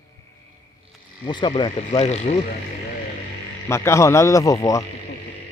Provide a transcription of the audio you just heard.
Mosca branca, dos olhos azul. Macarronada da vovó.